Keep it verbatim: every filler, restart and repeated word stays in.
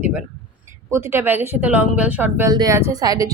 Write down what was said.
দিবেন। প্রতিটা ব্যাগের সাথে long bell, short bell দেওয়া আছে সাইডে।